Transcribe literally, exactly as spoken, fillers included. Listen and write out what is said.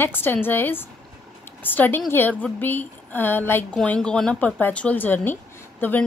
Next stanza is, studying here would be uh, like going on a perpetual journey. The